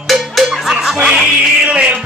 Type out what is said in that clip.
Sweet little.